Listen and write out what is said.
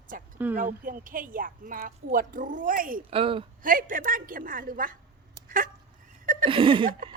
จากเราเพียงแค่อยากมาอวดรวย เออ เฮ้ย ไปบ้านแกมาหรือวะ